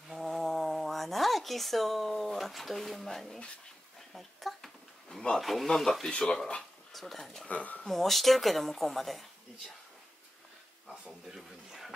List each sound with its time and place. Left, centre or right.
0.1 s speech: centre
4.1 s a sound: centre
5.4 s speech: centre
6.0 s speech: centre
7.4 s speech: left
7.8 s speech: centre
10.9 s a sound: centre